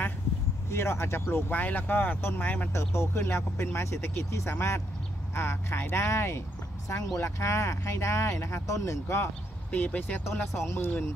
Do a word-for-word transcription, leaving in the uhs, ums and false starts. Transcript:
ที่เราอาจจะปลูกไว้แล้วก็ต้นไม้มันเติบโตขึ้นแล้วก็เป็นไม้เศรษฐกิจที่สามารถ ขายได้สร้างมูลค่าให้ได้นะคะต้นหนึ่งก็ตีไปเสียต้นละ สองหมื่น